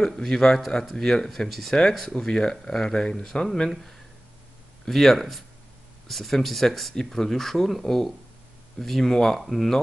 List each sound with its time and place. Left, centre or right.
0.0 s speech: centre
2.1 s speech: left
4.8 s speech: centre